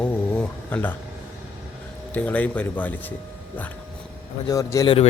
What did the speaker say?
ഓ കണ്ട കുട്ടികളെയും പരിപാലിച്ച്. അപ്പോൾ ജോർജിയയിലൊരു.